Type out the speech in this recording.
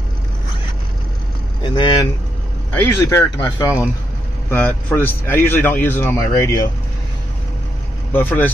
And then I usually pair it to my phone, but for this, I usually don't use it on my radio. But for this